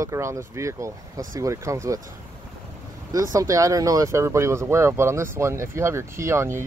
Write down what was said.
Look around this vehicle. Let's see what it comes with. This is something I don't know if everybody was aware of, but on this one, if you have your key on you,